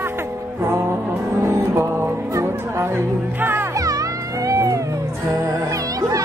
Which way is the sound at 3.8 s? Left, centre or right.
Right.